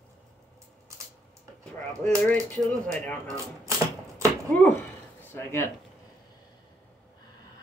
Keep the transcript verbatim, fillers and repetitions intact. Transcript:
Probably the right tools, I don't know. Whew. So I got.